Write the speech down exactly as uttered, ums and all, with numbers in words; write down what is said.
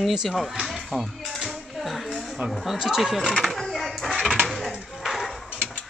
你写好了。好。好，好，去切开，切开。